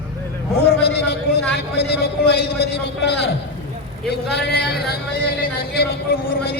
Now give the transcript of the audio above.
ಮೂರು ಮಂದಿ ಮಕ್ಕಳು, ನಾಲ್ಕು ಮಂದಿ ಮಕ್ಕಳು, ಐದು ಮಂದಿ ಮಕ್ಕಳು ಅದಾರ. ಈಗ ಉದಾಹರಣೆಯಾಗಿ ನನ್ನ ಮನೆಯಲ್ಲಿ ನನಗೆ ಮಕ್ಕಳು ಮೂರು ಮಂದಿ.